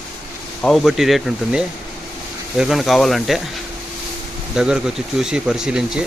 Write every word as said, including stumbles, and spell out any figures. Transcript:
ఆవు బట్టి రేట్ ఉంటుంది. ఎవరికైనా కావాలంటే దగ్గరకు వచ్చి చూసి పరిశీలించి.